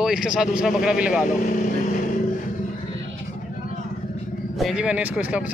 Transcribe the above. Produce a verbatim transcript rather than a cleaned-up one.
तो इसके साथ दूसरा बकरा भी लगा लो। नहीं जी, मैंने इसको इसका।